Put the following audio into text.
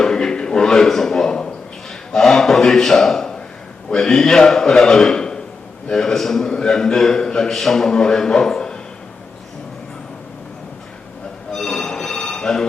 കിട്ടി ഉള്ള ഒരു സംഭവമാണ്. ആ പ്രതീക്ഷ വലിയ ഒരളവിൽ ഏകദേശം 2 ലക്ഷം എന്ന് പറയുമ്പോൾ.